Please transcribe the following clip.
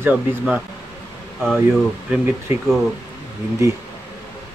चाहिँ अब बिचमा यो प्रेमगीत 3 को हिन्दी।